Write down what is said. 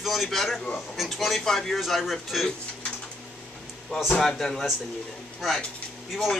Feel any better? In 25 years, I ripped two. Well, so I've done less than you then. Right. You've only